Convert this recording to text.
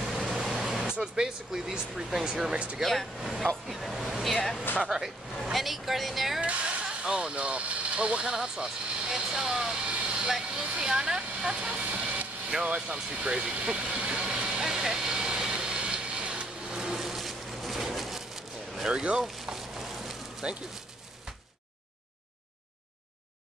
So it's basically these three things here mixed together? Yeah. Mixed together. Yeah. All right. Any giardiniera hot sauce? Oh, no. Oh, what kind of hot sauce? It's like Louisiana hot sauce. No, that sounds too crazy. Okay. And there we go. Thank you.